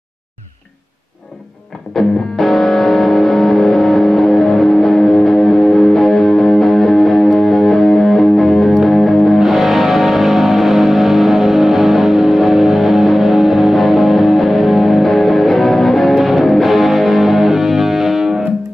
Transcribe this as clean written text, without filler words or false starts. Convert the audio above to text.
(no speech)